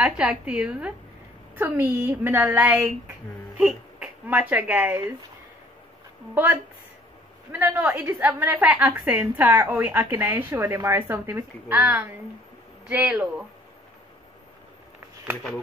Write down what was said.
Attractive to me. Me not like thick macho guys. But me don't know, it just, I don't know if I accent or how we act in I show them or something. J-Lo.